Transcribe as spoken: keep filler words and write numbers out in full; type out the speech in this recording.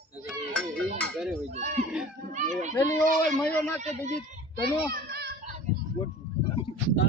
પેલી ઓવર મયો નાખે, બીજી ધનો.